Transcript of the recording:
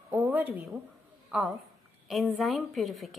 Overview of enzyme purification.